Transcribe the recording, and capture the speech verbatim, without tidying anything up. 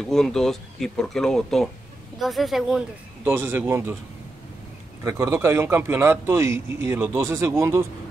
Segundos, ¿y por qué lo botó? doce segundos. doce segundos. Recuerdo que había un campeonato y, y, y de los doce segundos.